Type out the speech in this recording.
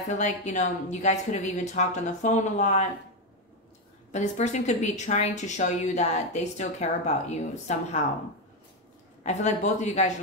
I feel like, you know, you guys could have even talked on the phone a lot. But this person could be trying to show you that they still care about you somehow. I feel like both of you guys are